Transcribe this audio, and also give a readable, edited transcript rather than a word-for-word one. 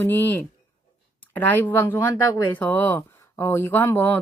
분이 라이브 방송 한다고 해서 이거 한번.